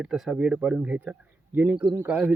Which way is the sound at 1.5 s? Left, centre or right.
Right.